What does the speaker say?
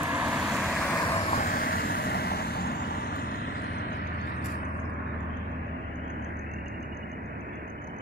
(no speech)